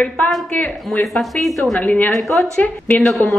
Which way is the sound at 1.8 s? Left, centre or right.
Left.